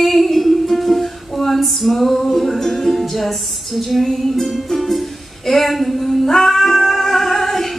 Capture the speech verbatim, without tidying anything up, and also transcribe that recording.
Once more, just to dream in the moonlight.